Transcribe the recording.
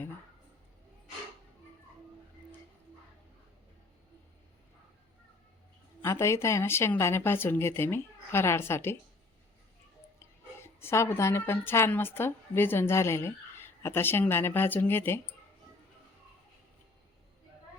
आता इथं आहे ना शेंगदाणे भाजून घेते मी फराळसाठी. साबुदाणे पण छान मस्त भिजून झालेले. आता शेंगदाणे भाजून घेते.